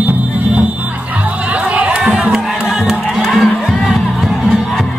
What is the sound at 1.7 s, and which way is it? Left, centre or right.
Music, right.